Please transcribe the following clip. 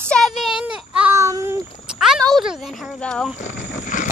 7. I'm older than her though.